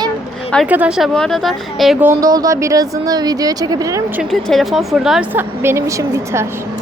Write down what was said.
Arkadaşlar bu arada gondolda birazını videoya çekebilirim. Çünkü telefon fırlarsa benim işim biter.